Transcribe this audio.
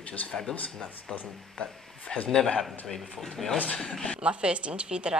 Which is fabulous, and that has never happened to me before, to be honest. My first interview that I